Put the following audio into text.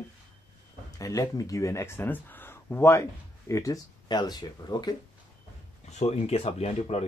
And let me give you an explanation why it is L-shaped. Okay, so in case of Leontief.